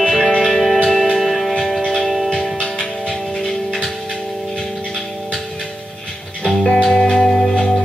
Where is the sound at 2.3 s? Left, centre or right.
Left.